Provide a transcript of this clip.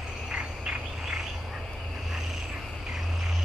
(no speech)